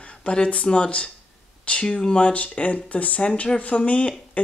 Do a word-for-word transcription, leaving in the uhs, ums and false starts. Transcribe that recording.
But it's not too much at the center for me.